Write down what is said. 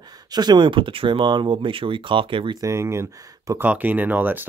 Especially when we put the trim on, we'll make sure we caulk everything and put caulking and all that stuff.